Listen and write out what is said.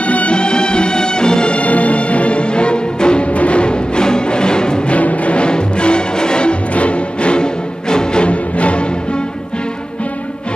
(no speech)